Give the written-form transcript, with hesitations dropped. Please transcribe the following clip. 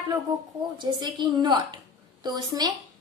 लोगों को, जैसे कि नॉट, तो उसमें।